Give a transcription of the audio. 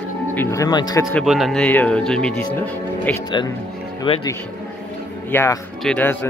Vraiment une très très bonne année 2019. Echt een geweldig jaar.